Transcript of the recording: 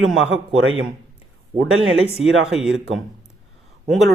முற்றிலுமாக குறையும். உடல்நிலை சீராக இருக்கும். உங்களுடைய.